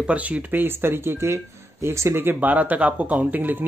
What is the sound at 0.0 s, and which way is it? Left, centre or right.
Speech, right.